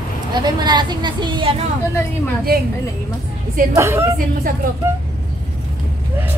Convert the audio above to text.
Sabi mo, nalasing na si ano. Ito na imas. Jing. Ay, naimas. Isin mo sa group.